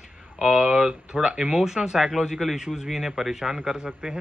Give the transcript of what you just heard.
और थोड़ा emotional psychological issues भी इन्हें परेशान कर सकते हैं।